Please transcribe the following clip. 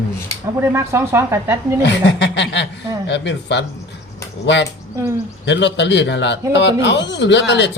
เอาผู้ใดมัก22ก็จัดอยู่นี่ล่ะ แอดมินฝันว่า เห็นลอตเตอรี่นั่นล่ะ เห็นลอตเตอรี่ แต่ว่าเอาเหลือแต่เลข